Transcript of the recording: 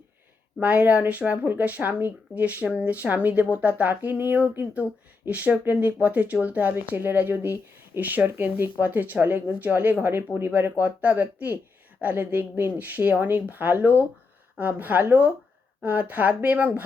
মায়েরা অনেক সময় ভুল করে, স্বামী যে স্বামী দেবতা তাকে নিয়েও কিন্তু ঈশ্বরকেন্দ্রিক পথে চলতে হবে। ছেলেরা যদি ঈশ্বরকেন্দ্রিক পথে চলে চলে, ঘরে পরিবারের কর্তা ব্যক্তি, তাহলে দেখবেন সে অনেক ভালো ভালো থাকবে এবং।